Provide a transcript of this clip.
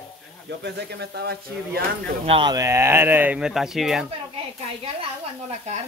Yo pensé que me estaba chiviando. A ver, me está chiviando. No, pero que se caiga el agua, no la carne.